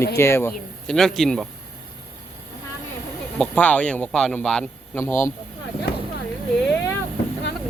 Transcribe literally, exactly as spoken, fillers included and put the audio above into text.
นี่แก่บ่ฉันน่ากินบ่ บักพร้าวอหย่างบักพร้าวน้ำหวานน้ำหอม พ่อเจ้าของพ่อเหลวแต่ว่ามัน